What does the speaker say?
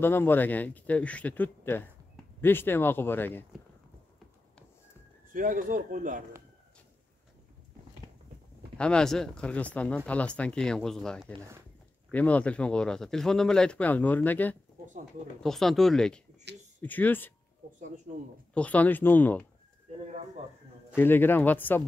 Ham bor ekan, ikkita, uchta, to'rtta, beshta ham oqi bor ekan. Suyagi zo'r qo'ylarni. Hammasi Qirg'izistondan, Talasdan kelgan qo'zilar akalar. Bemalol telefon qilaverasiz. Telefon nomerini aytib qo'yamiz, Mo'rin aka. 94 94lik 300 300 93 00. 93 00. Telegram bor. Telegram, WhatsApp.